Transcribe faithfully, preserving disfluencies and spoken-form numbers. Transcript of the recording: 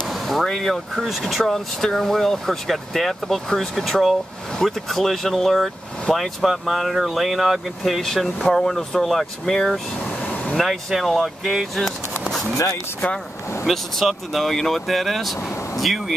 Radio and cruise control on the steering wheel. Of course, you got adaptable cruise control with the collision alert, blind spot monitor, lane augmentation, power windows, door locks, mirrors, nice analog gauges, nice car. Missing something though, you know what that is? You.